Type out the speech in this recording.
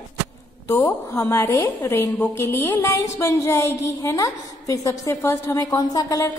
तो हमारे रेनबो के लिए लाइंस बन जाएगी, है ना। फिर सबसे फर्स्ट हमें कौन सा कलर